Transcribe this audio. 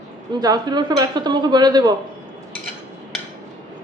যা ছিল সব একসাথে মুখে বেড়ে দেবো।